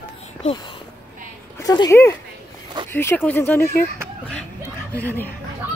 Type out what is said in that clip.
Oh, what's under here? Should we check what's under here? Okay, what's under here?